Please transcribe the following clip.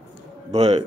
But